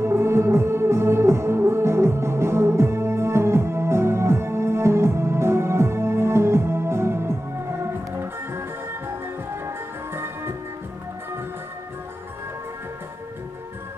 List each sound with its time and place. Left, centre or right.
0.0 s music: right
9.7 s music: right